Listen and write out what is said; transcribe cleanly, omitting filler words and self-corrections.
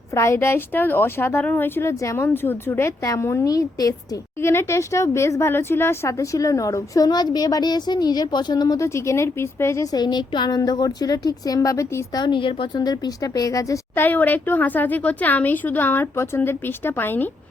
Fried রাইসটাও অসাধারণ হয়েছিল, যেমন ঝুরঝুরে তেমনই টেস্টি। চিকেনের টেস্টটাও বেশ ভালো ছিল আর সাথে ছিল নরম। সোনু আজ বিয়ে বাড়ি এসে নিজের পছন্দ মতো চিকেনের পিস পেয়েছে, সেই নিয়ে একটু আনন্দ করছিল। ঠিক সেম ভাবে তিস্তাও নিজের পছন্দের পিসটা পেয়ে গেছে, তাই ওরা একটু হাসাহাসি করছে। আমি শুধু আমার পছন্দের পিসটা পাইনি।